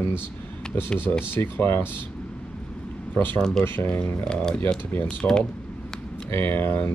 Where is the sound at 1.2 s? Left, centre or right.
Left.